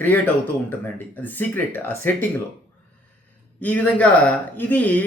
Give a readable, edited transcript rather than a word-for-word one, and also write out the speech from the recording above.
Create అవుతూ ఉంటుందండి. అది సీక్రెట్ ఆ సెట్టింగ్లో. ఈ విధంగా ఇది.